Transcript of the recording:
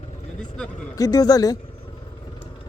किती दिवस झाले?